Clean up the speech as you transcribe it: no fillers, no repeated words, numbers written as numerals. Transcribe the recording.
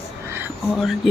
और ये।